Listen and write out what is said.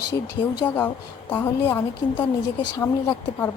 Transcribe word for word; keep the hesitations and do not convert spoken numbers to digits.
ঢেউ জাগাও, তাহলে আমি কিন্তু আর নিজেকে সামলে রাখতে পারবো।